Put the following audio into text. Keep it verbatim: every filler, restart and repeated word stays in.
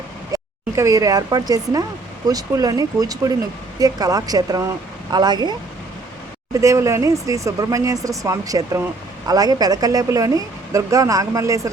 ఇంకా వీరు ఏర్పాటు చేసిన కూచిపూడిలోని కూచిపూడి నృత్య కళాక్షేత్రం, అలాగే దేవులోని శ్రీ సుబ్రహ్మణ్యేశ్వర స్వామి క్షేత్రం, అలాగే పెదకల్లేపులోని దుర్గా నాగమల్లేశ్వర.